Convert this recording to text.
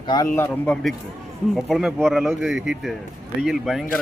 கால்லாம் ரொம்ப அப்படி கொப்பளமே போடுற அளவுக்கு ஹீட்டு, வெயில் பயங்கர.